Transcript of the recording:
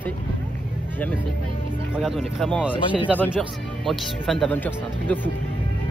J'ai jamais fait. Regarde, on est vraiment chez les Avengers. Moi qui suis fan d'Avengers, c'est un truc de fou.